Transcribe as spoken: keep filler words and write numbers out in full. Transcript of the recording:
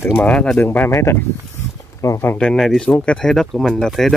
Tự mở là đường ba mét ạ. Còn phần trên này đi xuống cái thế đất của mình là thế đất.